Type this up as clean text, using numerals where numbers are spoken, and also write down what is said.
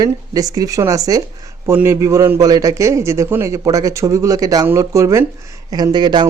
Description আছে, পণ্যের বিবরণ বলে এটাকে। এই যে দেখুন, এই যে প্রোডাক্টের ছবিগুলোকে ডাউনলোড করবেন এখান থেকে।